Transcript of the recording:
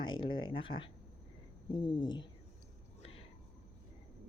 ๆเลยนะคะ นี่